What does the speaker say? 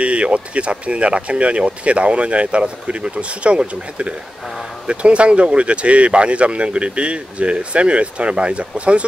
어떻게 잡히느냐, 라켓면이 어떻게 나오느냐에 따라서 그립을 좀 수정을 좀 해드려요. 근데 통상적으로 이제 제일 많이 잡는 그립이 이제 세미 웨스턴을 많이 잡고, 선수.